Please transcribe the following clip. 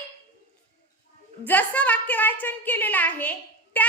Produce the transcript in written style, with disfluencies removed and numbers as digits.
जसं वाक्य वाचन केलेलं आहे त्या.